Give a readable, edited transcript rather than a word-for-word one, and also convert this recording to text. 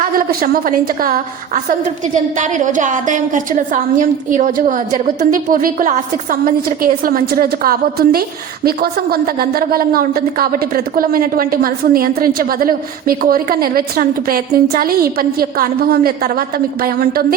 విద్యార్థులకు శ్రమ ఫలించక అసంతృప్తి చెందుతారు. ఈ రోజు ఆదాయం ఖర్చుల సామ్యం ఈ రోజు జరుగుతుంది. పూర్వీకుల ఆస్తికి సంబంధించిన కేసులు మంచి రోజు కాబోతుంది. మీకోసం కొంత గందరగోళంగా ఉంటుంది కాబట్టి ప్రతికూలమైనటువంటి మనసు నియంత్రించే బదులు మీ కోరిక నెరవేర్చడానికి ప్రయత్నించాలి. ఈ పని యొక్క అనుభవం లేదు తర్వాత మీకు భయం ఉంటుంది.